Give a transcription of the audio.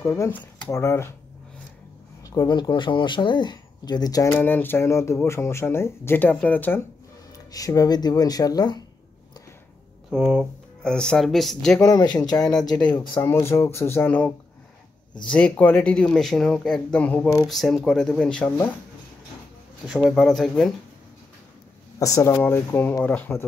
করবেন, অর্ডার করবেন, কোনো সমস্যা নেই। যদি চায়না নেন চায়না দেবো, সমস্যা নেই, যেটা আপনারা চান সেভাবেই দেবো ইনশাল্লাহ। তো সার্ভিস যে কোনো মেশিন, চায়না যেটাই হোক, সামোজ হোক, সুসান হোক, যে কোয়ালিটির মেশিন হোক, একদম হুবহুব সেম করে দেবো ইনশাল্লাহ। তো সবাই ভালো থাকবেন। আসসালামু আলাইকুম ওয়া রাহমাতুল্লাহ।